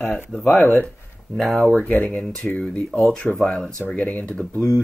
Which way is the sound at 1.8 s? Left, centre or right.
Left.